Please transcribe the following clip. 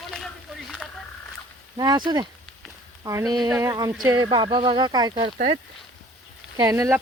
नाही, असू दे. आणि आमचे बाबा बघा काय करतायत कॅनलला.